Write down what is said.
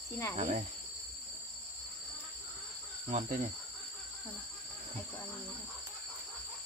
Xin lại đi. Ngon thế nhỉ? Anh có ăn gì không?